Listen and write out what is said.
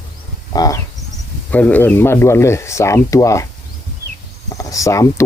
เพิ่นเอิ้นมาด่วนเลย สามตัว สามตั